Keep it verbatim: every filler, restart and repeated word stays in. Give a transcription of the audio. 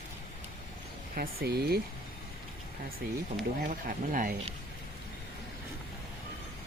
ภาษี ภาษีผมดูให้ว่าขาดเมื่อไหร่